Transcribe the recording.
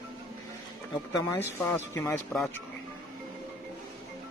É o que tá mais fácil, que é mais prático.